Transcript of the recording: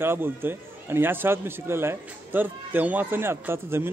शाळा बोलतोय आणि या शाळेत मी शिकलेला आहे. तर तेव्हाचं आणि आत्ताचं जमीन.